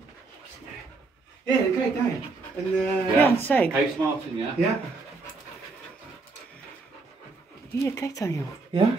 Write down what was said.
Ja, kijk daar. Een, Ja, dat zei ik. Huis Martin, ja. Ja. Hier, kijk dan joh. Ja?